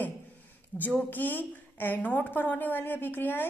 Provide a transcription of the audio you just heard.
जो कि एनोड पर होने वाली अभिक्रियाएं।